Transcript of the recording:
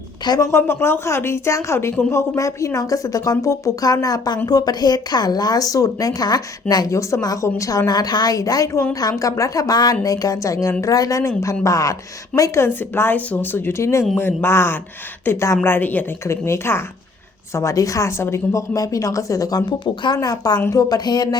ไทยบางคนบอกเล่าข่าวดีแจ้งข่าวดีคุณพ่อคุณแม่พี่น้องเกษตรกรผู้ปลูกข้าวนาปังทั่วประเทศค่ะล่าสุดนะคะนายกสมาคมชาวนาไทยได้ทวงถามกับรัฐบาลในการจ่ายเงินไร่ละ 1,000 บาท ไม่เกิน 10 ไร่สูงสุดอยู่ที่ 10,000 บาท ติดตามรายละเอียดในคลิปนี้ค่ะ สวัสดีค่ะ สวัสดีคุณพ่อคุณแม่พี่น้องเกษตรกรผู้ปลูกข้าวนาปังทั่วประเทศ